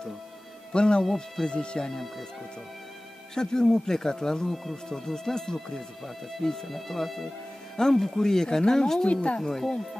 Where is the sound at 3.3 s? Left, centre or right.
Centre.